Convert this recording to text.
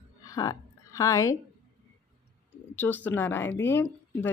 Hi, చూస్తున్నారా ఇది?